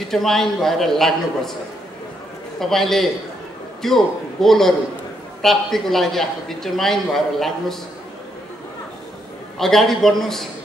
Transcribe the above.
Determine भएर लाग्नुपर्छ। तपाईँले त्यो गोलहरू प्राप्तिको लागि आफू डिटरमाइन भएर लाग्नुहोस्, अगाडि बढ्नुहोस्।